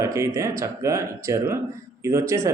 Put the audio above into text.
అయితే చక్కగా ఇచ్చారు. ఇది వచ్చేసరికి.